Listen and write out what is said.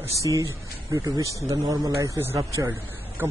Siege due to which the normal life is ruptured.